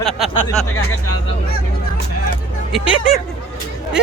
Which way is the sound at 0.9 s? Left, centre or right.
Left.